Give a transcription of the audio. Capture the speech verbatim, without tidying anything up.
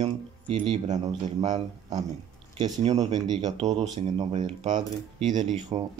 Y líbranos del mal. Amén. Que el Señor nos bendiga a todos en el nombre del Padre, y del Hijo,